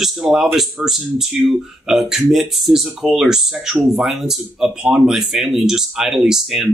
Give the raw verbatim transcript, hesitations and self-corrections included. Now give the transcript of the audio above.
Just gonna allow this person to uh, commit physical or sexual violence upon my family and just idly stand.